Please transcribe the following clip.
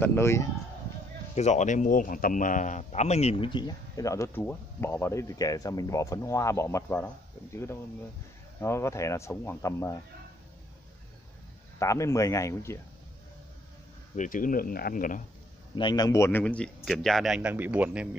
Tận nơi ấy. Cái giỏ này mua khoảng tầm 80.000 quý chị nhé. Cái giỏ rốt chúa bỏ vào đấy thì kể sao mình bỏ phấn hoa, bỏ mật vào đó, chứ nó có thể là sống khoảng tầm 8 đến 10 ngày quý chị ạ. Dự trữ lượng ăn của nó. Nên anh đang buồn nên quý chị kiểm tra đây, anh đang bị buồn nên.